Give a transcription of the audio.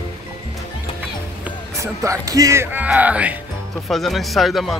Vou sentar aqui. Ai, tô fazendo o ensaio da Manu.